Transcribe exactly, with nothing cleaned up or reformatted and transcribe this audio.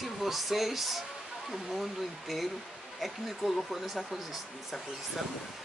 Que vocês, que o mundo inteiro, é que me colocou nessa, posi- nessa posição.